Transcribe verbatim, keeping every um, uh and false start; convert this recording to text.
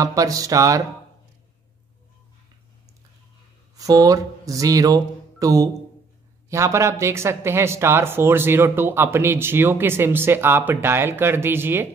पर star four zero to, यहाँ पर आप देख सकते हैं star four zero to अपनी जियो की सिम से आप डायल कर दीजिए।